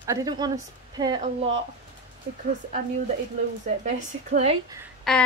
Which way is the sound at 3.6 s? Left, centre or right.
Right.